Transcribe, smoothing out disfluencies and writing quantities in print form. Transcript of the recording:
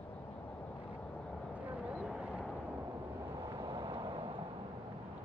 Tamam.